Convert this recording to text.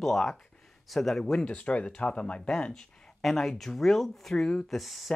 Block so that I wouldn't destroy the top of my bench, and I drilled through the